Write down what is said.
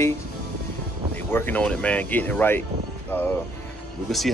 They working on it, man, getting it right. We can see.